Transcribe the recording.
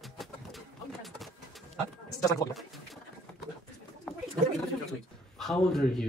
How old are you?